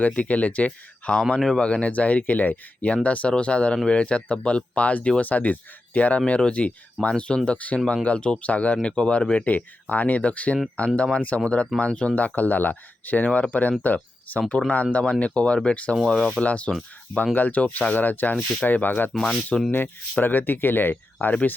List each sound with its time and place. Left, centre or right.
0.2 s speech: left
16.0 s speech: centre
16.4 s speech: left
19.1 s speech: centre
19.7 s speech: left